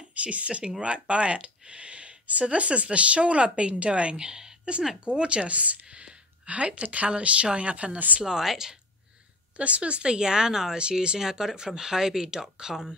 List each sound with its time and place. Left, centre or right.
0.1 s speech: right
4.3 s a sound: centre
5.0 s speech: right
5.5 s speech: right
5.9 s a sound: right
7.1 s speech: right
8.4 s speech: centre
9.6 s speech: right
10.0 s speech: right
11.1 s speech: centre